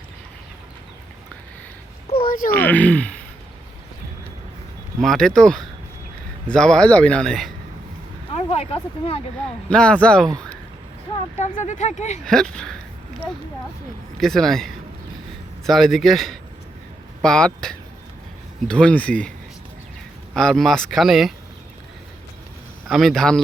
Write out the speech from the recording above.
মাঠে তো যাওয়া যাবে না নে। আমার ভয় কাছে, তুমি আগে যাও। না যাও। সাপ টাপ যদি থাকে। হ্যাঁ, কিছু নাই, চারিদিকে পাট ধুইছি আর মাঝখানে আমি ধান।